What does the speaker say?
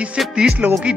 से 30 लोगों की।